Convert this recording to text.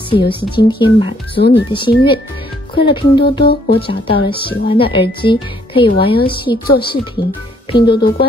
游戏今天满足你的心愿。亏了拼多多，我找到了喜欢的耳机，可以玩游戏做视频。拼多多官。